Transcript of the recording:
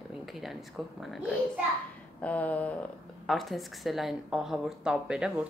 Ինքը իրանից գոհ ման ա գալիս։ Արդեն սկսել այն ահավոր տապերը, որ